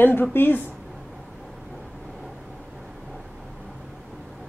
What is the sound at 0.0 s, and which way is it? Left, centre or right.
Speech, left.